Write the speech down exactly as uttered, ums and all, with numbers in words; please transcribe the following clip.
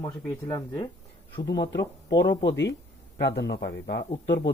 অংশে পেয়েছিলাম যে শুধুমাত্র পরপদই প্রাধান্য পাবে বা উত্তর।